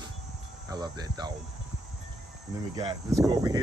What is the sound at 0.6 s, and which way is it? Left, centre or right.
Speech, centre.